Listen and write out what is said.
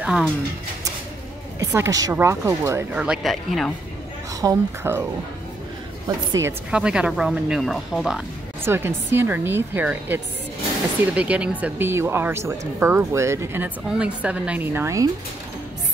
It's like a Scirocco wood, or like that, you know, Homco. Let's see, it's probably got a Roman numeral. Hold on. So I can see underneath here, I see the beginnings of B-U-R, so it's Burwood, and it's only $7.99.